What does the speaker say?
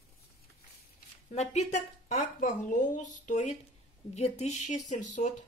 Напиток Aqua Glow стоит 2700.